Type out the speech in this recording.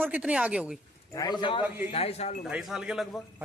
और कितनी आगे होगी? 2.5 साल, 2.5 साल के लगभग।